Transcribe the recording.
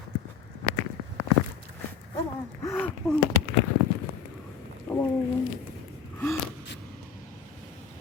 어머, 어머, 어머, 어머.